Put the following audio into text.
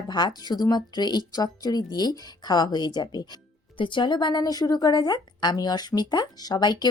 ভাত শুধুমাত্র এই চচ্চড়ি দিয়েই খাওয়া হয়ে যাবে। তো চলো বানানো শুরু করা যাক। আমি অস্মিতা, সবাইকে।